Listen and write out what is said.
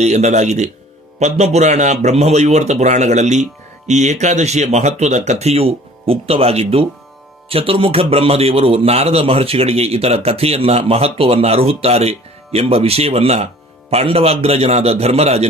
ಎನ್ನಲಾಗಿದೆ. ಪದ್ಮಪುರಾಣ, ಬ್ರಹ್ಮವೈವರ್ತ ಪುರಾಣಗಳಲ್ಲಿ ಈ ಏಕಾದಶಿಯ ಮಹತ್ವದ ಕಥೆಯು ಉಕ್ತವಾಗಿದ್ದು, ಚತುರ್ಮುಖ ಬ್ರಹ್ಮದೇವರು ನಾರದ ಮಹರ್ಷಿಗಳಿಗೆ ಇದರ ಕಥೆಯನ್ನ, ಮಹತ್ವವನ್ನು ಅರುಹುತ್ತಾರೆ ಎಂಬ ವಿಷಯವನ್ನ ಪಾಂಡವಾಗ್ರಜನಾದ ಧರ್ಮರಾಜ.